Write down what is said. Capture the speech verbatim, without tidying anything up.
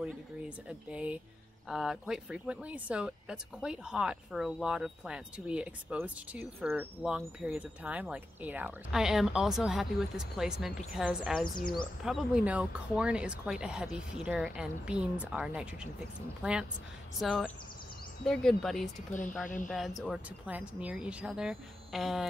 forty degrees a day uh, quite frequently, so that's quite hot for a lot of plants to be exposed to for long periods of time, like eight hours. I am also happy with this placement because, as you probably know, corn is quite a heavy feeder and beans are nitrogen fixing plants, so they're good buddies to put in garden beds or to plant near each other. And